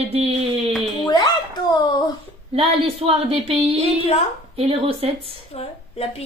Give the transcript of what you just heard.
Des Pouletto. Là, l'histoire des pays Les plats. Et les recettes. Ouais. La.